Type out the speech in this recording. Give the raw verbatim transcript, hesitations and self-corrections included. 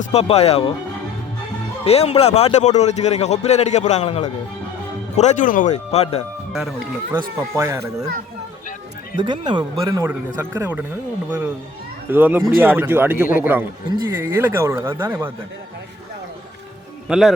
பப்பாயாவோ? ஏன் புள்ள பாட்டை போட்டு வச்சுக்கிறீங்க? கொப்பிரைட் அடிக்க போகிறாங்க எங்களுக்கு. குறைச்சி விடுங்க போய் பாட்டை. யாரும் ஃப்ரெஷ் பப்பாயா இருக்குது. இதுக்கு என்ன வேறு என்ன போட்டுருக்கீங்க? சர்க்கரை போட்டுருங்க வேறு. இது வந்து இப்படி அடிச்சு அடிச்சு கொடுக்குறாங்க. இஞ்சி ஏலக்காய் போட்டு அதுதானே பார்த்தேன். நல்லா.